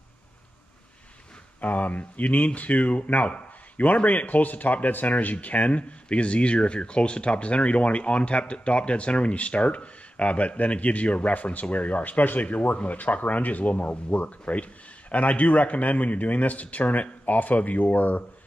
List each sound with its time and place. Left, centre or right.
1.6 s speech: left